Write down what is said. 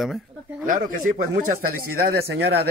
Claro que sí, pues muchas felicidades, señora.